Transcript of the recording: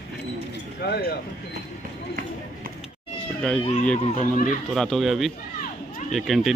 Guys ये गुम्फा मंदिर, तो रात हो गया अभी। ये कैंटीन।